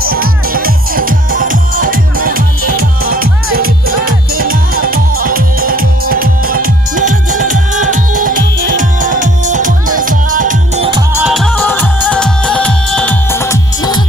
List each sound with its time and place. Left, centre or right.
0.0 s music: right; by 14.0 s centre